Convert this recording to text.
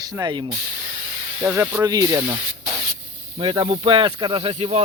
Йому. Це вже провірено. Ми там УПС наша сівалка.